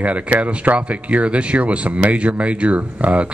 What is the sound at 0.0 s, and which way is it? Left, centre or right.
Speech, right.